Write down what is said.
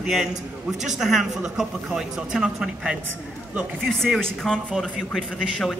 The end with just a handful of copper coins or 10 or 20 pence. Look, if you seriously can't afford a few quid for this show,